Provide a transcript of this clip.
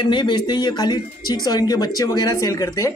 नहीं बेचते, ये खाली चिक्स और इनके बच्चे वगैरह सेल करते हैं।